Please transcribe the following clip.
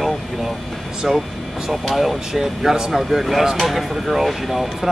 You know. Soap. Soap aisle and shit. You gotta smell good. You gotta smell good for the girls, you know.